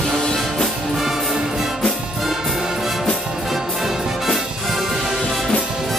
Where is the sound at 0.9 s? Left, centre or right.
Centre.